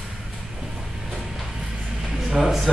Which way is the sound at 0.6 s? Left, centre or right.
Centre.